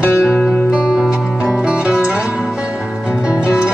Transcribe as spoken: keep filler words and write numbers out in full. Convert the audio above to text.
(no speech)